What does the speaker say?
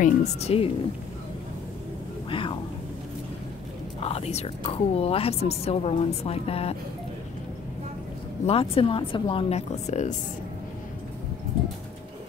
Rings too. Wow. Oh, these are cool. I have some silver ones like that. Lots and lots of long necklaces.